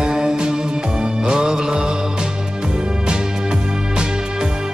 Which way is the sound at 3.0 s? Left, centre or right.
Right.